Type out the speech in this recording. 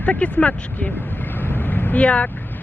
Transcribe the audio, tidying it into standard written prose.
Takie smaczki jak